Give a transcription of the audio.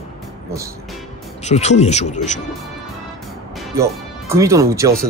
マジで。それトビの仕事でしょ。いや、組との打ち合わせ。